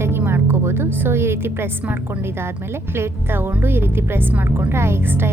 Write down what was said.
ಮಾಡ್ಕೋಬೋದು. ಸೊ ಈ ರೀತಿ ಪ್ರೆಸ್ ಮಾಡ್ಕೊಂಡಿದ್ದಾದಮೇಲೆ ಪ್ಲೇಟ್ ತಗೊಂಡು ಈ ರೀತಿ ಪ್ರೆಸ್ ಮಾಡಿಕೊಂಡ್ರೆ ಆ ಎಕ್ಸ್ಟ್ರಾ.